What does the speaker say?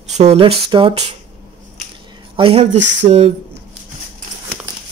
So let's start. I have this.